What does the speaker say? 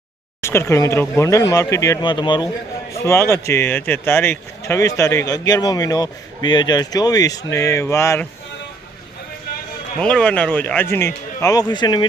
નમસ્કાર ખેડૂત મિત્રો, ગોંડલ માર્કેટ યાર્ડમાં તમારું સ્વાગત છે. આજે તારીખ 26 તારીખ, 11મો મહિનો 2024ને વાર મંગળવારના રોજ આજની આવક વિશેની.